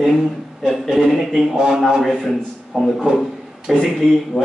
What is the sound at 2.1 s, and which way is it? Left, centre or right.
A man's voice, centre.